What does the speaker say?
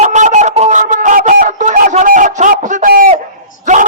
মাদারীপুর রাজার 2 আসনের সবচেয়ে।